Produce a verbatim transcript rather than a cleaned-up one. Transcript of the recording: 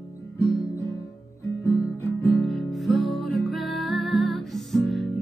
Photographs.